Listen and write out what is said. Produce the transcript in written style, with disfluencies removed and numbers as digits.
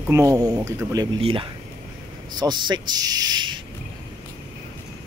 Come on, kita boleh belilah sausage.